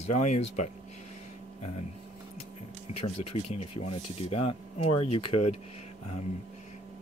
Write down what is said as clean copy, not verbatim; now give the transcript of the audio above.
Values, but in terms of tweaking, if you wanted to do that, or you could